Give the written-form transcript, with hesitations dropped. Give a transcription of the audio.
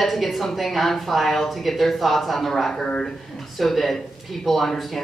To get something on file, to get their thoughts on the record, so that people understand.